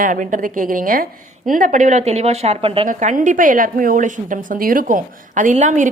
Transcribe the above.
அப்படின்றத கேட்குறீங்க. இந்த பதிவில் தெளிவாக ஷேர் பண்ணுறாங்க. கண்டிப்பாக எல்லாருக்குமே ஓவுலேஷன் சிம்டம்ஸ் வந்து இருக்கும். அது இல்லாமல்.